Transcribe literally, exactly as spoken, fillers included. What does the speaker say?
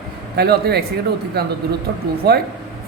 তাহলে অতএব এক সেকেন্ডে অতিক্রান্ত দূরত্ব টু পয়েন্ট।